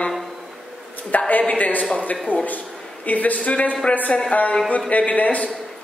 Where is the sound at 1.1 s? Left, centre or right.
Left.